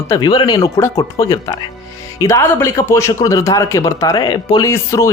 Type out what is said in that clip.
ಅಂತ ವಿವರಣೆಯನ್ನು ಕೂಡ ಕೊಟ್ಟು ಹೋಗಿರ್ತಾರೆ. ಇದಾದ ಬಳಿಕ ಪೋಷಕರು ನಿರ್ಧಾರಕ್ಕೆ ಬರ್ತಾರೆ. ಪೊಲೀಸರು.